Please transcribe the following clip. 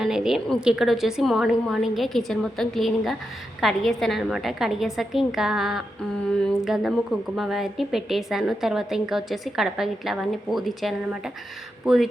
అనేది. ఇంక ఇక్కడ వచ్చేసి మార్నింగే కిచెన్ మొత్తం క్లీన్గా కడిగేసాను అనమాట. కడిగేసాక ఇంకా గంధము కుంకుమ వాటిని పెట్టేశాను. తర్వాత ఇంకా వచ్చేసి కడప గిట్ల అవన్నీ పూజించాను అనమాట.